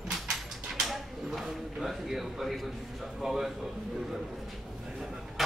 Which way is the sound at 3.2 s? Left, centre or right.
Centre.